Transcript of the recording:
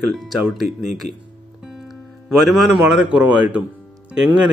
ചവിട്ടി നീക്കി. വരുമാനം വളരെ കുറവായിട്ടും എങ്ങനെ